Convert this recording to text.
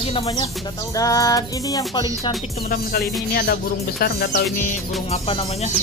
Ini namanya nggak tahu. Dan ini yang paling cantik teman-teman kali ini. Ini ada burung besar, nggak tahu ini burung apa namanya.